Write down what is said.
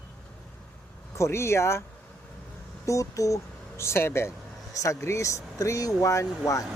Korea, 227. Sa Greece, 311.